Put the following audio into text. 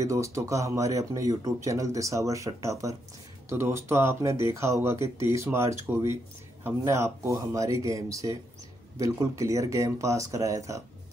दोस्तों का हमारे अपने YouTube channel Disawar सट्टा पर। तो दोस्तों आपने देखा होगा कि 30 मार्च को भी हमने आपको हमारी गेम से बिल्कुल क्लियर गेम पास कराया था।